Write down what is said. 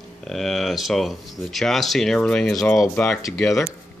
So the chassis and everything is all back together.